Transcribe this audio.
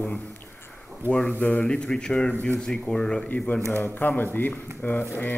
world literature, music, or even comedy.